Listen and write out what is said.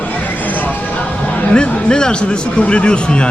Ne derse desin kabul ediyorsun yani.